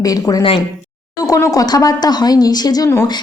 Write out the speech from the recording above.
বের করে নেয়। তো কোনো কথাবার্তা হয়নি, সেজন্য।